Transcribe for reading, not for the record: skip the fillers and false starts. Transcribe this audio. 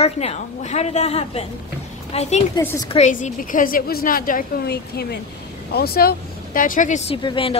Dark now. How did that happen? I think this is crazy because it was not dark when we came in. Also, that truck is super vandalized.